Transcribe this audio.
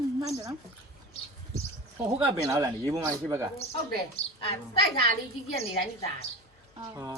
မှန်တယ်နော် ဟိုကပင်လာလာနေရေပုံမှန်ရှိဘက်က ဟုတ်တယ်။အဲတိုက်ထားလေးကြီးကြီးနေတိုင်းတာ။ အော်။